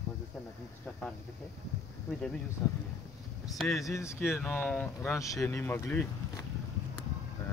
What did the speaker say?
Dixwaze ser me tişta ferz bike. Wê demê jî wisa bûye. Все езидские, но раньше не могли.